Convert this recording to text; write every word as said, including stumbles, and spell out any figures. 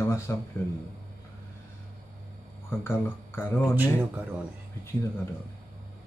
Más amplio el Juan Carlos Carone. Pichino Carone. Pichino Carone.